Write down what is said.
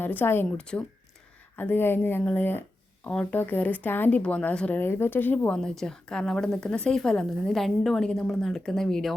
ഒരു ചായയും കുടിച്ചു. അത് കഴിഞ്ഞ് ഞങ്ങൾ ഓട്ടോ കയറി സ്റ്റാൻഡിൽ പോകാൻ, സോറി, റെയിൽവേ സ്റ്റേഷനിൽ പോകാമെന്ന് വെച്ചു. കാരണം അവിടെ നിൽക്കുന്ന സേഫ് അല്ലെന്ന് തോന്നുന്നു. 2 മണിക്ക് നമ്മൾ നടക്കുന്ന വീഡിയോ.